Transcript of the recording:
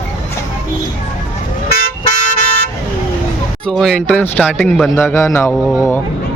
So entrance starting ಬಂದಾಗ ನಾವು.